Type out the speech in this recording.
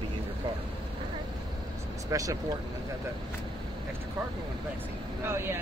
In your car. It's especially important to have that extra cargo in the back seat. You know? Oh yeah.